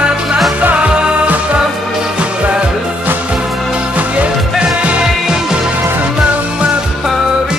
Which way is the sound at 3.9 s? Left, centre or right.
Right.